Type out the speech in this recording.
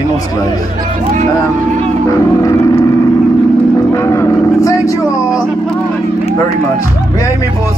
Uns gleich. Thank you all very much. We are Amy.